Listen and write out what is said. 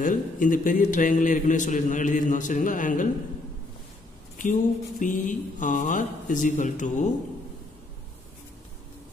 இந்த பெரிய ட்ரையாங்கிள் ஏற்கனவே சொல்லியிருந்தோம், எழுதியிருந்தோம், சரிங்களா? Angle QPR is equal to